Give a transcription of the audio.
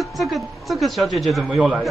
这个小姐姐怎么又来了？